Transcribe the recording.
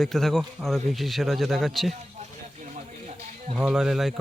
দেখতে থাকো, আরও কি কি সেট আছে দেখাচ্ছি। ভালো লাগলে লাইক।